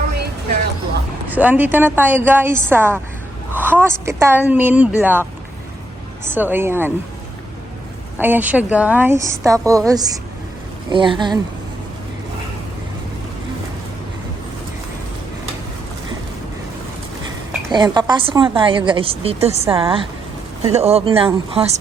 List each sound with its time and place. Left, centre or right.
1.3 s a woman's voice: centre
3.5 s a sound: centre
4.0 s a woman's voice: centre
8.2 s a woman's voice: centre
17.7 s a woman's voice: centre